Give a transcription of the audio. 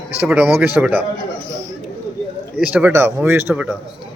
ഇഷ്ടപ്പെട്ടോ മോക്ക്? ഇഷ്ടപ്പെട്ടോ? ഇഷ്ടപ്പെട്ടോ? മൂവി ഇഷ്ടപ്പെട്ടോ?